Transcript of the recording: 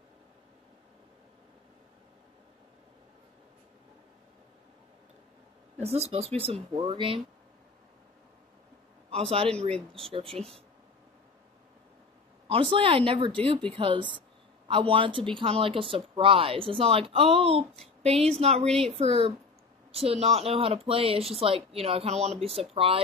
Is this supposed to be some horror game? Also, I didn't read the description. Honestly, I never do because I want it to be kind of like a surprise. It's not like, oh, Bainey's not reading it for to not know how to play. It's just like, you know, I kind of want to be surprised.